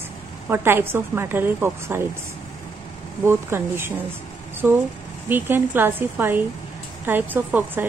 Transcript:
or types of metallic oxides, both conditions. So we can classify types of oxides.